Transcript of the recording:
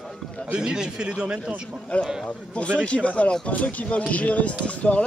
2000, tu fais les deux en même temps, je crois. Alors, pour ceux qui veulent gérer cette histoire-là,